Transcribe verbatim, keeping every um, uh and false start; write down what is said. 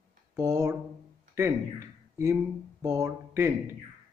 Important, important.